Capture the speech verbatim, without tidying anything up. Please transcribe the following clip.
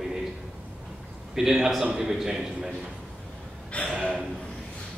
We need. If we didn't have something, we changed the menu. Um,